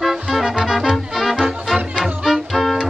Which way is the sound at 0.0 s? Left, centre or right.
Centre.